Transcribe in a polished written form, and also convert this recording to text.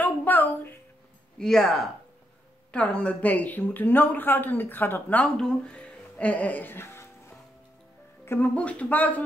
Zo boos. Ja, het arme beestje moet er nodig uit en ik ga dat nou doen. Ik heb mijn boesten buiten.